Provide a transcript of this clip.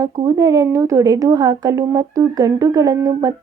ಕೂದಲನ್ನು ತೊಡೆದುಹಾಕಲು ಮತ್ತು ಗಂಟುಗಳನ್ನು.